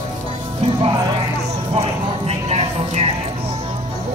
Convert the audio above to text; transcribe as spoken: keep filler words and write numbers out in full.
Two five, the twenty fourteen national champions.